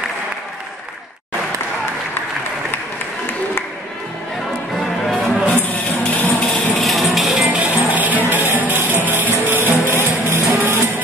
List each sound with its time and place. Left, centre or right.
4.7 s music: centre
5.6 s music: left
6.8 s music: centre
7.5 s music: right